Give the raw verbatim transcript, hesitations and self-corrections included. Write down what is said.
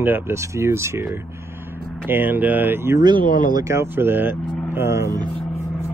Up this fuse here, and uh, you really want to look out for that. Um,